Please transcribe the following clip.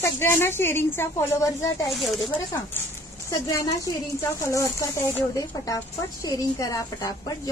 सगळ्यांना शेअरिंगचा फॉलोवरचा टॅग येऊ दे बरं का. सगळ्यांना शेअरिंगचा फॉलोअरचा टॅग येऊ दे. फटाफट शेअरिंग करा, पटापट.